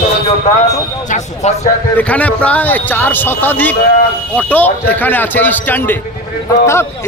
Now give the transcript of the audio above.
এখানে প্রায় 4 শতাধিক অটো এখানে আছে এই স্ট্যান্ডে। অর্থাৎ।